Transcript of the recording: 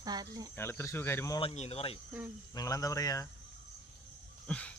ഞങ്ങൾ തൃശ്ശൂർക്കാർ മുളഞ്ഞിന്ന് പറയും. നിങ്ങളെന്താ പറയാ?